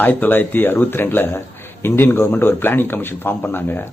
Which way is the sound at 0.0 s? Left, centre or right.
Left.